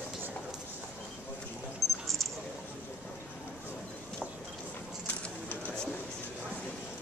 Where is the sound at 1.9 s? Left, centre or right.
Centre.